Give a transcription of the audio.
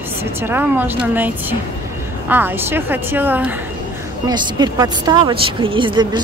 Свитера можно найти. А, еще я хотела... У меня же теперь подставочка есть для